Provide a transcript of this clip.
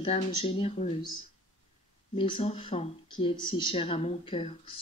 Dame généreuse, mes enfants qui êtes si chers à mon cœur,